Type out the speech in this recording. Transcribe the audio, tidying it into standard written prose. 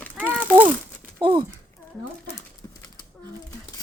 오, 오. 나왔다.